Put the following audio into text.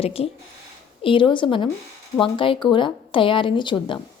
ఈరోజు మనం వంకాయ కూర తయారీని చూద్దాం.